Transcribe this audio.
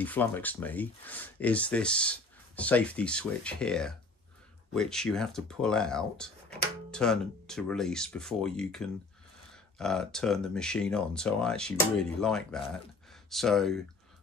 Flummoxed me is this safety switch here, which you have to pull out, turn to release before you can turn the machine on. So I actually really like that. So.